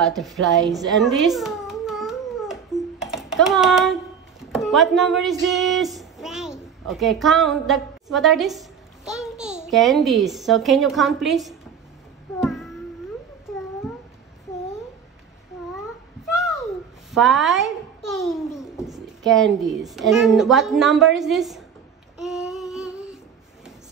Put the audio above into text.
Butterflies. And this? Come on. What number is this? 5. Okay, count. What are these? Candy. Candies. So can you count, please? 1, 2, 3, 4, 5. 5 Candies. Candies. And what number is this?